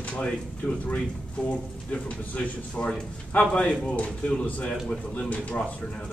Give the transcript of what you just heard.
Play 2 or 3, 4 different positions for you. How valuable a tool is that with a limited roster now?